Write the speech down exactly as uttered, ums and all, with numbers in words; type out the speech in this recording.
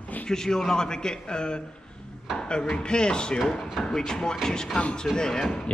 Because you'll either get a, a repair seal, which might just come to there.